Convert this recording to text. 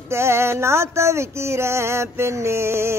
நான் தவிக்கிறேன் பெண்ணே.